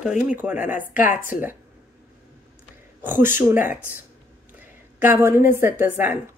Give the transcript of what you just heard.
داری می‌کنن از قتل، خشونت، قوانین ضد زن.